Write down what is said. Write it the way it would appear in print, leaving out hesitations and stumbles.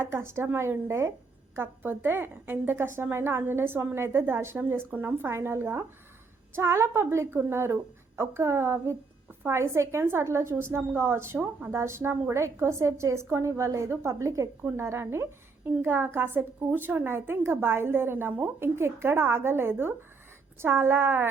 కష్టమై ఉండే, కాకపోతే ఎంత కష్టమైనా ఆంజనేయ స్వామిని అయితే దర్శనం చేసుకున్నాం ఫైనల్గా. చాలా పబ్లిక్ ఉన్నారు. ఒక విత్ 5 సెకండ్స్ అట్లా చూసినాం కావచ్చు. ఆ దర్శనం కూడా ఎక్కువసేపు చేసుకొని ఇవ్వలేదు, పబ్లిక్ ఎక్కువ ఉన్నారని. ఇంకా కాసేపు కూర్చొని అయితే ఇంకా బయలుదేరినాము. ఇంకెక్కడ ఆగలేదు. చాలా.